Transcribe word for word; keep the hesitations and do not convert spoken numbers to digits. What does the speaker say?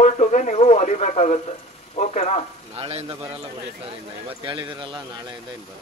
ಕೋರ್ಟುಗೆ ನೀವು ಅಲಿಬೇಕಾಗುತ್ತೆ, ಓಕೆನಾ? ನಾಳೆಯಿಂದ ಬರಲ್ಲ ಬಿಡಿ ಸರ್, ಇನ್ನು ಇವತ್ತು ಹೇಳಿದಿರಲ್ಲ, ನಾಳೆಯಿಂದ ಇನ್ನು ಬರಲ್ಲ.